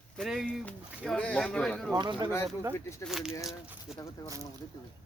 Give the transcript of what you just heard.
চেষ্টা করে নিয়ে যেটা করতে পারবো দেখতে।